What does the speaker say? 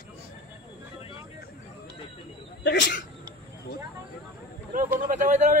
चलो, कोनो बचा हुआ इधर।